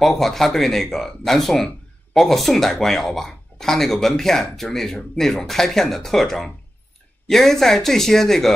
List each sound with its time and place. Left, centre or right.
0.0 s speech: centre